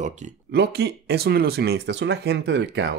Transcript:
Loki. Loki es un ilusionista, es un agente del caos.